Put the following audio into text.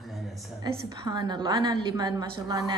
سبحان الله، أنا اللي ما شاء الله.